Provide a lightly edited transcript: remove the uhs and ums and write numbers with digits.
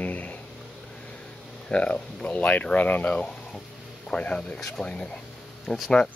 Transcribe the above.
Well, lighter. I don't know quite how to explain it. It's not